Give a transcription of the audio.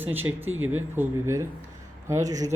Çektiği gibi pul biberi. Ayrıca şurada.